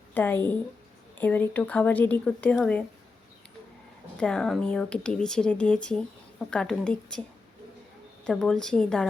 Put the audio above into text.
তাই এবার একটু খাবার রেডি করতে হবে। তা আমি ওকে টিভি ছেড়ে দিয়েছি, ও কার্টুন দেখছে। তা বলছি দাঁড়া।